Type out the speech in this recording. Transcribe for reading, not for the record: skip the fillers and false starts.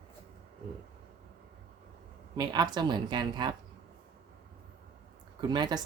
Makeup จะเหมือนกันครับ คุณแม่จะ